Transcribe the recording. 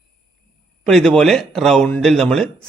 അപ്പോൾ ഇതുപോലെ റൗണ്ടിൽ നമ്മൾ